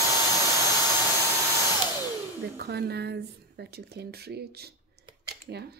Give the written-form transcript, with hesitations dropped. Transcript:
The corners that you can reach. Yeah.